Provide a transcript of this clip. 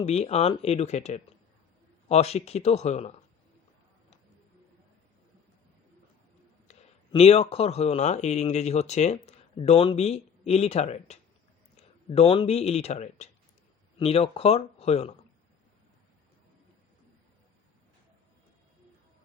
Be uneducated. অশিক্ষিত হয়েও না। নিরক্ষর হয়েও না এর ইংরেজি হচ্ছে don't be illiterate. Don't be illiterate. নিরক্ষর হয়েও না।